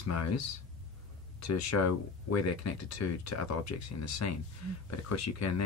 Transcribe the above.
Gizmos to show where they're connected to other objects in the scene. But of course you can